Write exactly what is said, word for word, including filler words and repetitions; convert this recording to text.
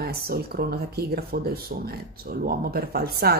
Messo il cronotachigrafo del suo mezzo. L'uomo per falsare.